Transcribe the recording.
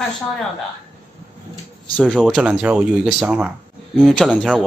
商量的。所以说我这两天我有一个想法，因为这两天我。